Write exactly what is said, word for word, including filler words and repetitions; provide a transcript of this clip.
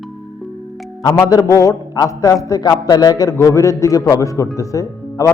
আমাদের বোট আস্তে আস্তে কাপ্তাই লেকের গভীরের দিকে প্রবেশ করতেছে। আবার।